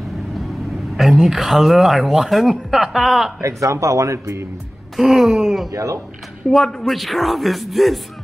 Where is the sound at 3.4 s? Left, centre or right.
Right.